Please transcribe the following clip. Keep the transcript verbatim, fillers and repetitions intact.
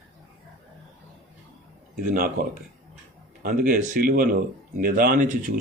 ఇది నా కొరకే. అందుకే సిలువను నిదానించి చూసి.